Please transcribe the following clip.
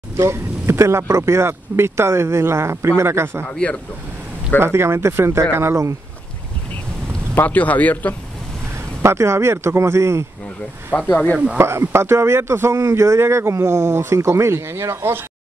Esta es la propiedad vista desde la primera casa. Abierto. Básicamente frente al canalón. Patios abiertos. Patios abiertos, ¿cómo así? No sé. Patios abiertos. Patios abiertos son, yo diría que como 5.000. Ingeniero Oscar.